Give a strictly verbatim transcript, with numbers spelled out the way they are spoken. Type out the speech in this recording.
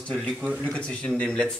Lücke, Lücke zwischen dem letzten.